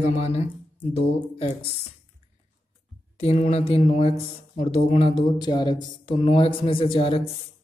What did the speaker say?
का मान है 2x, 3 गुणा 3 9x और 2 गुणा 2 4x, तो 9x में से 4x।